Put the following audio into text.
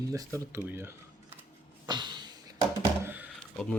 Не стартує. Одну.